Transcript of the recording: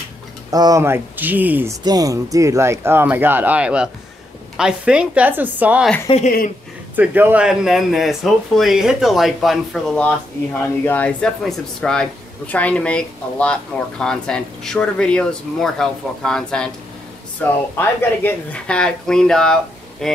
Oh my jeez, dang, dude, like, oh my god. All right, well, I think that's a sign to go ahead and end this. Hopefully, hit the like button for the lost Ehon, you guys. Definitely subscribe. I'm trying to make a lot more content, shorter videos, more helpful content. So I've got to get that cleaned out.